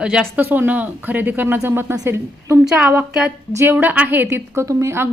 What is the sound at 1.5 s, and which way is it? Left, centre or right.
A woman's voice, right.